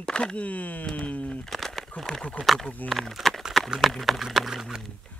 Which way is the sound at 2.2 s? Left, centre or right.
Centre.